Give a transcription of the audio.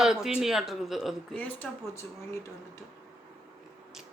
தீனியாட்டிருக்குது அதுக்கு. வேஸ்ட்டாக போச்சு வாங்கிட்டு வந்துட்டு.